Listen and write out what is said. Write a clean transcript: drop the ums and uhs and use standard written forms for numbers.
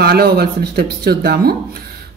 Follow అవ్వాల్సిన steps చూద్దాము.